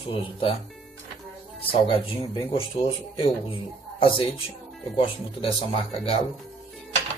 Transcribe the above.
Gostoso, tá? Salgadinho, bem gostoso. Eu uso azeite, eu gosto muito dessa marca Galo.